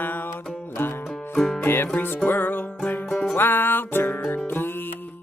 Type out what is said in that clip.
Mountain lion, every squirrel and wild turkey.